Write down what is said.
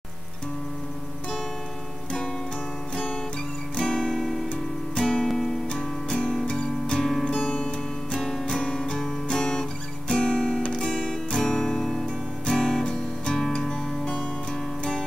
(no speech)